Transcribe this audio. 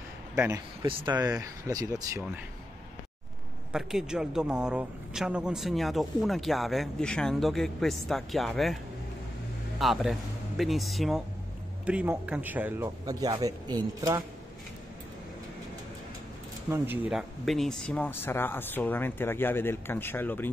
Bene, questa è la situazione. Parcheggio Aldo Moro, ci hanno consegnato una chiave dicendo che questa chiave apre. Benissimo, primo cancello, la chiave entra, non gira, benissimo, sarà assolutamente la chiave del cancello principale.